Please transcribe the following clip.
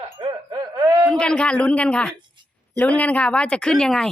ลุ้นกันค่ะ ลุ้นกันค่ะ ลุ้นกันค่ะว่าจะขึ้นยังไง